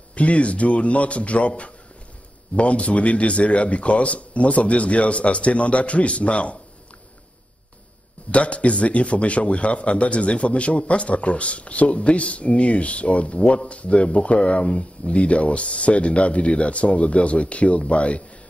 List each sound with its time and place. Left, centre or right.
0.1 s a man's voice: left
8.3 s a man's voice: left